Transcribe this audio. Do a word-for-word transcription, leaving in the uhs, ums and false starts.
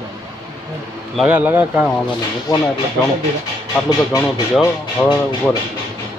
લગા લગા, કાંઈ વાંધો નહીં, મૂકો ને એટલે ઘણું, આટલું તો ઘણું થઈ ગયું. હવે ઊભો રહે.